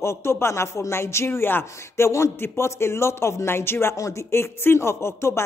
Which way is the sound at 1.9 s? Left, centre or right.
Left.